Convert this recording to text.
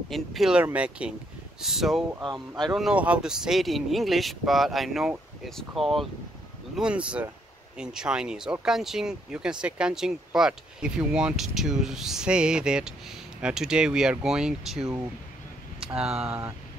In pillar making. So I don't know how to say it in English, but I know it's called Lunzi in Chinese, or Kanching. You can say Kanching, but if you want to say that today we are going to